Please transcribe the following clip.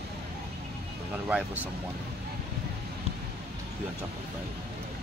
I'm gonna ride for someone. We on chocolate, right?